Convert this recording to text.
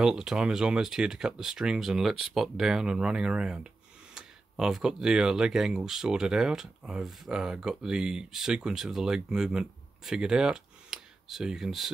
Well, the time is almost here to cut the strings and let Spott down and running around. I've got the leg angles sorted out. I've got the sequence of the leg movement figured out, so you can